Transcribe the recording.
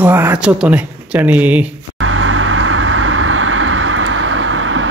わあ、ちょっとね、じゃあね。